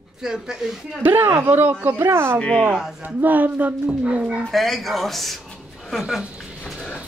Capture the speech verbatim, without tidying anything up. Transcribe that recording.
Bravo Rocco, bravo! Mamma mia! È grosso.